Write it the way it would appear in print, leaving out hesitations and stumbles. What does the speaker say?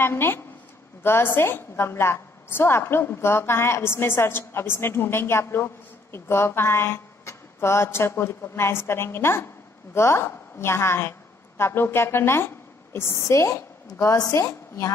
हमने ग से गमला। सो आप लोग ग कहाँ है, अब इसमें सर्च, अब इसमें ढूंढेंगे आप लोग कि ग कहाँ है। ग अक्षर को रिकॉग्नाइज करेंगे ना, ग यहाँ है। तो आप लोग क्या करना है, इससे ग से यहाँ।